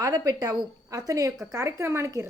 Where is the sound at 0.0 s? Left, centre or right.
Right.